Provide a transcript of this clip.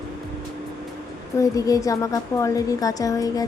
তো এদিকে জামা কাপড় অলরেডি কাচা হয়ে গেছে।